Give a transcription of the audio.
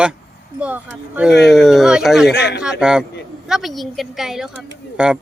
บ่ครับ เออใครอยู่ ครับ ครับ เราไปยิงกันไกลแล้วครับ ครับ